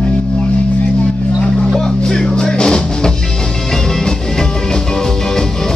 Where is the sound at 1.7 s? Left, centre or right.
Centre.